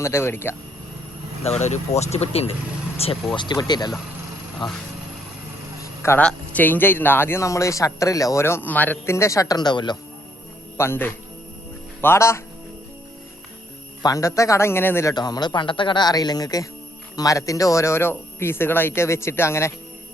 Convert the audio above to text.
വന്നിട്ട് മേടിക്കാം. അവിടെ ഒരു പോസ്റ്റ് പെട്ടി ഉണ്ട്. ഛേ, പോസ്റ്റ് പെട്ടി ഇല്ലല്ലോ. ആ കട ചേഞ്ച് ആയിട്ടുണ്ട്. ആദ്യം നമ്മൾ ഷട്ടറില്ല, ഓരോ മരത്തിന്റെ ഷട്ടർ ഉണ്ടാവുമല്ലോ പണ്ട്. വാടാ, പണ്ടത്തെ കട ഇങ്ങനെയൊന്നുമില്ല കേട്ടോ. നമ്മൾ പണ്ടത്തെ കട അറിയില്ല നിങ്ങൾക്ക്. മരത്തിന്റെ ഓരോരോ പീസുകളായിട്ട് വെച്ചിട്ട് അങ്ങനെ.